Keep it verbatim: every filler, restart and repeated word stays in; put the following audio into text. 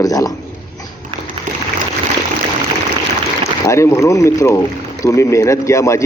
झाला. आणि म्हणून मित्रो, तुम्ही मेहनत घ्या माझी.